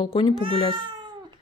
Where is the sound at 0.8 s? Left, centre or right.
Centre.